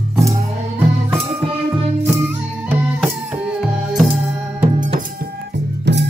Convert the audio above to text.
(no speech)